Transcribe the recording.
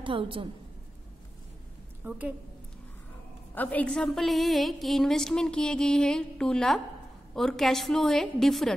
Thousand. Okay, अब example ये है कि इन्वेस्टमेंट किए गई है 2 लाख और कैश फ्लो है डिफरेंट।